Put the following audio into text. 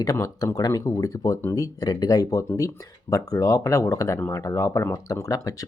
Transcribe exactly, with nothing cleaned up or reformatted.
మొత్తం కూడా మీకు ఉడికిపోతుంది, రెడ్గా అయిపోతుంది. బట్ లోపల ఉడకదనమాట. లోపల మొత్తం కూడా పచ్చి.